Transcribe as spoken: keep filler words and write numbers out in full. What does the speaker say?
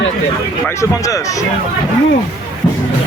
বাইশশো পঞ্চাশ।